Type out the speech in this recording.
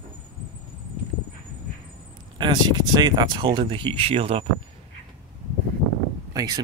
As you can see, that's holding the heat shield up nice and